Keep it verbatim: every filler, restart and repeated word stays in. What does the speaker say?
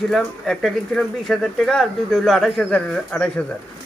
ছিলাম একটা কিনছিলাম বিশ হাজার টাকা, আর দুটো হলো আড়াইশ হাজার আড়াইশ হাজার।